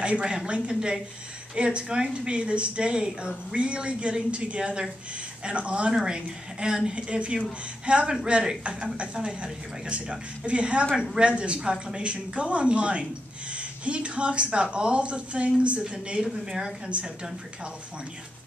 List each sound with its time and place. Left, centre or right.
0.0 s a woman's voice: centre